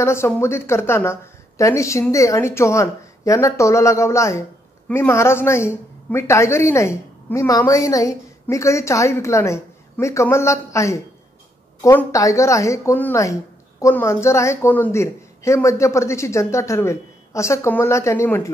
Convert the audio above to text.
यांना संबोधित करताना त्यांनी शिंदे आणि चौहान यांना टोला लगावला आहे. मी महाराज नाही, मी टायगरही नाही, मी मामाही नाही, मी कधी चहाही विकला नाही, मी कमलनाथ आहे. कोण टायगर आहे कोण नाही, कोण मांजर आहे कोण उंदीर, हे मध्य प्रदेशची जनता ठरवेल, असं कमलनाथ यांनी म्हटलं.